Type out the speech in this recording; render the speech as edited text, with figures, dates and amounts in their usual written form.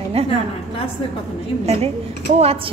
না না, ক্লাসের কথা না, তাহলে ও আচ্ছা।